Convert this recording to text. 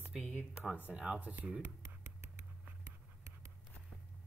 Speed, constant altitude.